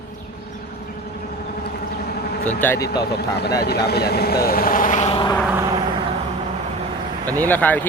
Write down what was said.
สนใจติดต่อสอบถามมาได้ที่ร้านประหยัดแทรกเตอร์นะครับ ตอนนี้ราคาอยู่ที่